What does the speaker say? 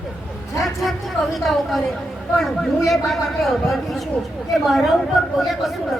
જાત જાતની કવિતાઓ કરે, પણ હું એ બાબતે અભાગી છું કે મારા ઉપર કોઈએ કશું.